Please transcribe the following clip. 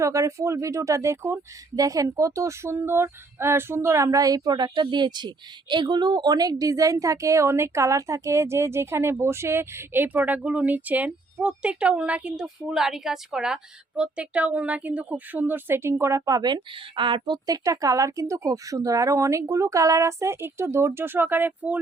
সহকারে ফুল ভিডিওটা দেখুন। দেখেন কত সুন্দর সুন্দর আমরা এই প্রোডাক্টটা দিয়েছি। এগুলো অনেক ডিজাইন থাকে, অনেক কালার থাকে, যে যেখানে বসে এই প্রোডাক্টগুলো নিচ্ছেন। প্রত্যেকটা ওড়না কিন্তু ফুল আরি কাজ করা, প্রত্যেকটা ওড়না কিন্তু খুব সুন্দর সেটিং করা পাবেন। আর প্রত্যেকটা কালার কিন্তু খুব সুন্দর। আরও অনেকগুলো কালার আছে, একটু ধৈর্য সহকারে ফুল।